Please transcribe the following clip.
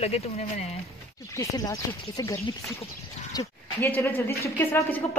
लगे तुमने बनाया। चुपके से ला, चुपके से, घर में किसी को चुप। ये चलो जल्दी चुपके से लाओ, किसी को।